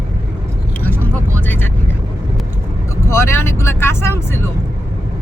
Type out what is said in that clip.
অসম্ভব মজাই চাটনিটা। তো ঘরে অনেকগুলো কাঁচা আম ছিল।